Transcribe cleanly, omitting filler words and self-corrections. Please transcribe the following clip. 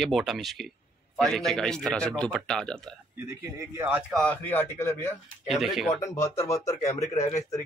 ये बॉटम इसकी, ये देखिएगा इस तरह से दुपट्टा आ जाता है। ये देखिए, एक ये आज का आखिरी आर्टिकल है भैया, ये देखिएगा। कॉटन 72 72 कैमरिक रहेगा इस तरीके।